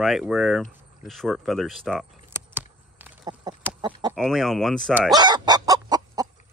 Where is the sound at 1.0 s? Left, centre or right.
Centre.